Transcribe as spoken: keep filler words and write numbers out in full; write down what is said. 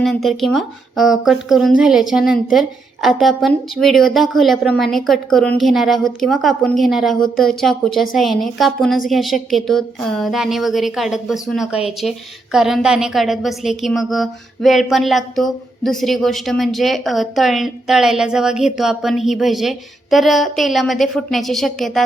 नंतर किंवा कट करून झाल्याच्या नंतर आता आपण व्हिडिओ दाखवल्याप्रमाणे कट करून घेणार आहोत किंवा कापून घेणार आहोत चाकूच्या साहाय्याने. कापूनच घ्या शक्यतो, दाणे वगैरे काढत बसू नका याचे, कारण दाणे काढत बसले की मग वेळ पण लागतो. दुसरी गोष्ट म्हणजे तळ तळायला जेव्हा घेतो आपण ही भजे तर तेलामध्ये फुटण्याची शक्यता.